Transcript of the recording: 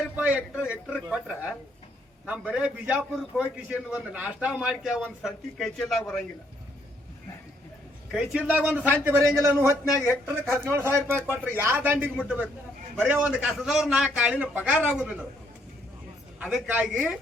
ರೂಪಾಯಿ ಹೆಕ್ಟರ್ ಕೊಟ್ರ ನಮ್ ಬರೇ ಬಿಜಾಪುರಕ್ಕೆ ಹೋಗಿ ಕಿಶಿಂದ ಒಂದು ನಾಷ್ಟಾ ಮಾಡ್ಕೆ ಒಂದು ಸಂತಿ ಕೈ ಚೀಲದಾಗ ಬರಂಗಿಲ್ಲ. ಕೈ ಚೀಲದಾಗ ಒಂದು ಸಂತಿ ಬರಂಗಿಲ್ಲ ಅನ್ನೋ ಹೊತ್ತಿನಾಗ ಹೆಕ್ಟರ್ಗೆ 17,000 ರೂಪಾಯಿ ಕೊಟ್ರೆ ಯಾವ ದಂಡಿಗೆ ಮುಟ್ಟಬೇಕು? ಬರೇ ಒಂದು ಕಸದವ್ರು ನಾಲ್ಕು ಕಾಳಿನ ಪಗಾರ ಆಗುದಿಲ್ಲ. ಅದಕ್ಕಾಗಿ.